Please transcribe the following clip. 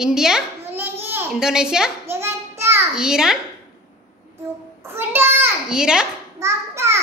India, Indonesia, Iran, Iraq.